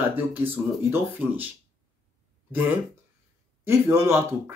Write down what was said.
Dey okay small, e don finish. Then if you no know how to.